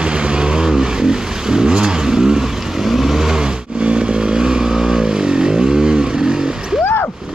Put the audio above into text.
Woo!